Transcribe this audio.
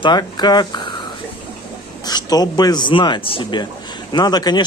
Так как, чтобы знать себе. Надо, конечно,